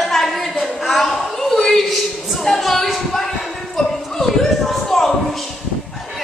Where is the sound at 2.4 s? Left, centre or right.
Centre.